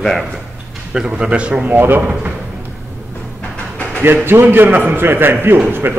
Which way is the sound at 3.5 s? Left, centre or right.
Left.